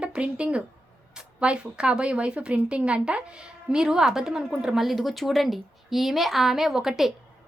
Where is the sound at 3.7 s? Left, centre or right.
Centre.